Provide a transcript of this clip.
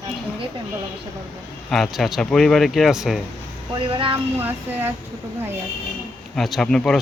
তার সঙ্গেই প্রেম ভালোবাসা করবো। আচ্ছা আচ্ছা, পরিবারে কে আছে? পরিবারে আম্মু আছে আর ছোট ভাই আছে। আচ্ছা, আপনি পড়াশোনা